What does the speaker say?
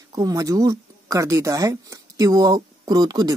को मजबूर कर देता है कि वो क्रोध को।